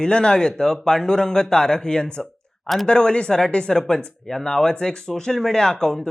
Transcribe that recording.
पहिलं नाव येतं पांडुरंग तारख यांचं. आंतरवली सराटी सरपंच या नावाचं एक social media account.